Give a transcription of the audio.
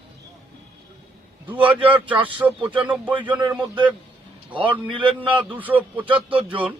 2495 জনের মধ্যে ঘর নিলেন না 275 জন।